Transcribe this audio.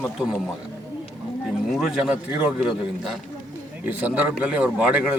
ಮತ್ತು ಮೊಮ್ಮಗ, ಈ ಮೂರು ಜನ ತೀರೋಗಿರೋದ್ರಿಂದ ಈ ಸಂದರ್ಭದಲ್ಲಿ ಅವ್ರ ಬಾಡಿಗಳ.